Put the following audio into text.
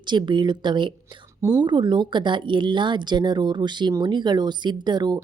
ಬೀಳುತ್ತವೆ. ಮೂರು ಲೋಕದ ಎಲ್ಲ ಜನರು, ಋಷಿ ಮುನಿಗಳು, ಸಿದ್ಧರು.